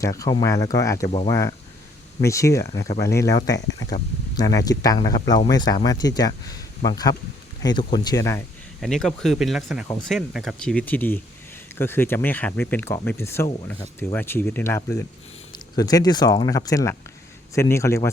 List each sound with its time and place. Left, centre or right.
0.0 s speech: centre
8.8 s speech: centre